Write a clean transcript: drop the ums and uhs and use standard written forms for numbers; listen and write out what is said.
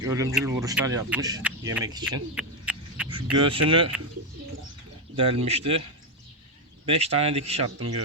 Ölümcül vuruşlar yapmış yemek için. Şu göğsünü delmişti. 5 tane dikiş attım.